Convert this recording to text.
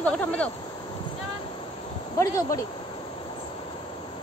भएको ठाउँमा जाऊ, बढी जाऊ, बढी।